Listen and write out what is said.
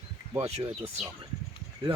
Бачу це саме.